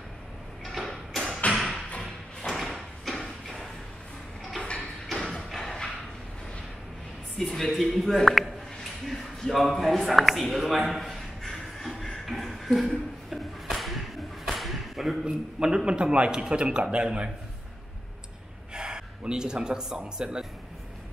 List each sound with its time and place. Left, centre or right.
0.7 s a sound: centre
1.5 s music: centre
2.4 s sliding door: centre
4.6 s a sound: left
5.3 s thump: centre
7.3 s a man's voice: centre
9.0 s a sound: centre
15.2 s a man's voice: centre
18.7 s speech: centre